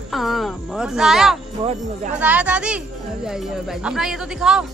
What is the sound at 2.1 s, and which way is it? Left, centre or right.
A woman's voice, centre.